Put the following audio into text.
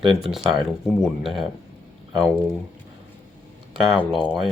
เล่นเป็นสายหลวงปู่หมุนนะครับ เอา900